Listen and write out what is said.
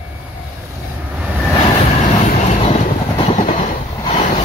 (no speech)